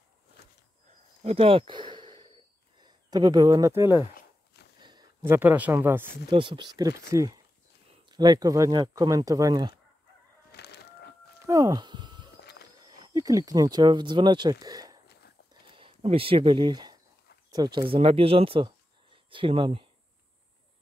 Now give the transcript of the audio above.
No tak, to by było na tyle. Zapraszam Was do subskrypcji, lajkowania, komentowania. No i kliknięcia w dzwoneczek, abyście byli cały czas na bieżąco z filmami.